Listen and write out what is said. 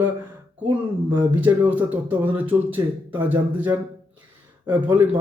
কোন বিচার ব্যবস্থার তত্ত্বাবধানে চলছে তা জানতে চান। ফলে।